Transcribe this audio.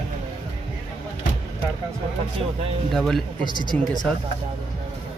Double stitching के साथ।